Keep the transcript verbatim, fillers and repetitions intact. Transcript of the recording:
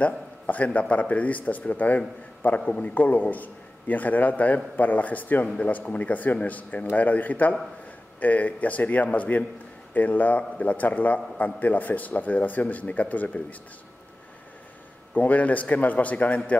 Agenda para periodistas, pero también para comunicólogos y en general también para la gestión de las comunicaciones en la era digital, eh, ya sería más bien en la de la charla ante la F E S, la Federación de Sindicatos de Periodistas. Como ven, el esquema es básicamente